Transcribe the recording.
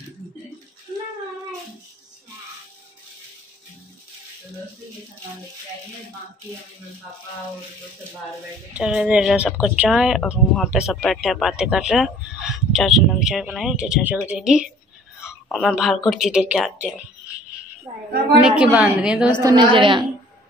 तो दोस्तों ये सामान लेके आई है, बाकी हमें मम्मी पापा और वो सब बाहर बैठे हैं। चलो दे रहे सबको चाय और वहाँ पे सब बैठे बातें कर रहे हैं। चाचा ने भी चाय बनाई तो चाचा को दे दी और मैं बाहर कुर्सी दे के आती हूँ। निक्की बांध रही है दोस्तों नजरिया।